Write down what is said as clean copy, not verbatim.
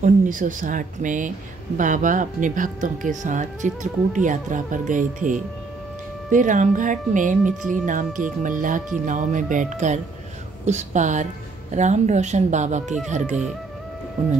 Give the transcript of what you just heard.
1960 में बाबा अपने भक्तों के साथ चित्रकूट यात्रा पर गए थे। वे रामघाट में मिथिली नाम के एक मल्लाह की नाव में बैठकर उस पार राम रोशन बाबा के घर गए। उन्होंने।